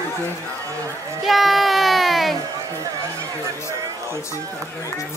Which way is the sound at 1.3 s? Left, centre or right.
Centre.